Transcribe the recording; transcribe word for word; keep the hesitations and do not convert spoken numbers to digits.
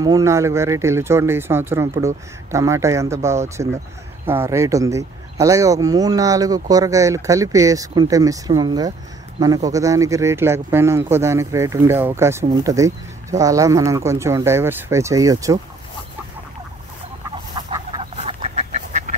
మూడు నాలుగు వెరైటీలు చూడండి. ఈ సంవత్సరం ఇప్పుడు టమాటా ఎంత బాగా వచ్చిందో, రేట్ ఉంది. అలాగే ఒక మూడు నాలుగు కూరగాయలు కలిపి వేసుకుంటే మిశ్రమంగా మనకు ఒకదానికి రేట్ లేకపోయినా ఇంకో దానికి రేట్ ఉండే అవకాశం ఉంటుంది. సో అలా మనం కొంచెం డైవర్సిఫై చేయొచ్చు.